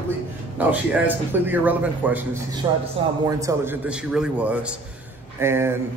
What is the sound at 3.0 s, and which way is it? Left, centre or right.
Speech, centre.